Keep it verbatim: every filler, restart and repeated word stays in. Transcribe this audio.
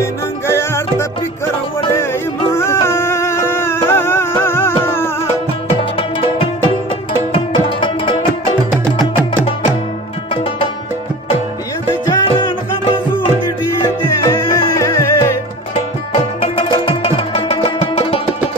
ننګ یار ته فکر وړی یم. یا د جانان غم زور دې ډېر دی.